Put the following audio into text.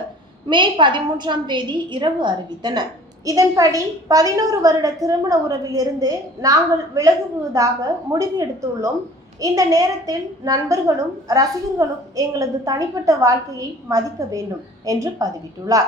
மே 13ஆம் தேதி இரவு அறிவித்தனர். இதன்படி 11 வருட திருமண உறவிலிருந்து நாங்கள் விலகுவதாக முடிவு எடுத்துள்ளோம். இந்த நேரத்தில் நண்பர்களும் ரசிகர்களும் எங்களது தனிப்பட்ட வாழ்க்கையை மதிக்க வேண்டும் என்று பதிவிட்டுள்ளார்.